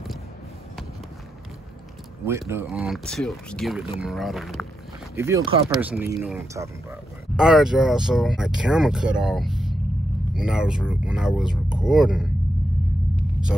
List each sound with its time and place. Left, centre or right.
2.2 s speech: centre